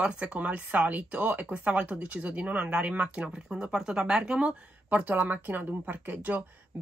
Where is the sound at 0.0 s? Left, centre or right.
Centre.